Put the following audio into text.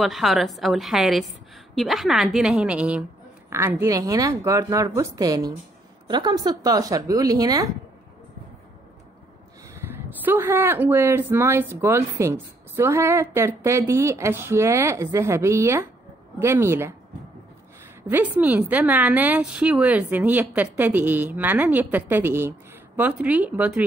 الحارس أو الحارس. يبقى إحنا عندنا هنا إيه؟ عندنا هنا gardener بستاني. رقم 16 بيقول لي هنا سهى wears nice gold things. سهى ترتدي أشياء ذهبية جميلة. This means، ده معناه she wears، إن هي بترتدي إيه؟ معناه إن هي بترتدي إيه؟ Pottery. Pottery.